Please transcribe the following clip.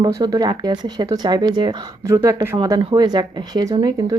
বছর ধরে আটকে আছে, সে তো চাইবে যে দ্রুত একটা সমাধান হয়ে যাক। সেজন্যই কিন্তু।